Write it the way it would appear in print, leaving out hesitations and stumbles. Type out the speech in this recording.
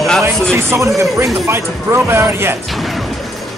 Absolutely. See someone who can bring the fight to Broberg yet.